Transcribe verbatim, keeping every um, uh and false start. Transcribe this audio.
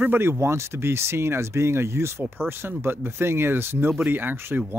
Everybody wants to be seen as being a useful person, but the thing is, nobody actually wants